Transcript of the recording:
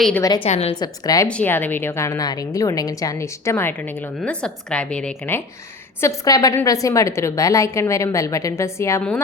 ഇതുവരെ channel subscribe ചെയ്യാതെ video കാണുന്ന ആരെങ്കിലും ഉണ്ടെങ്കിൽ, ചാനൽ ഇഷ്ടമായിട്ടുണ്ടെങ്കിൽ ഒന്ന് സബ്സ്ക്രൈബ് ചെയ്തേക്കണേ. Subscribe button press ചെയ്യുമ്പോൾ അടുത്തൊരു ബെൽ ഐക്കൺ വരും. Bell button press ചെയ്യുക. മൂന്ന്.